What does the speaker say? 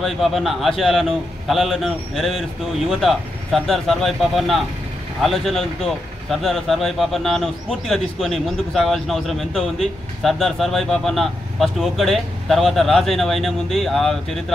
సర్వాయి పాపన్న ఆశయాలను, కలలను నెరవేరుస్తూ యువత సర్దార్ సర్వాయి పాపన్న ఆలోచనలతో సర్దార్ సర్వాయి పాపన్నను స్ఫూర్తిగా తీసుకొని ముందుకు సాగాల్సిన అవసరం ఎంతో ఉంది. సర్దార్ సర్వాయి పాపన్న ఫస్ట్ ఒక్కడే, తర్వాత రాజైన వైనం ఉంది. ఆ చరిత్ర.